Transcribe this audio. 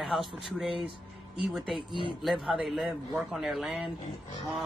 House for 2 days, eat what they eat, live how they live, work on their land.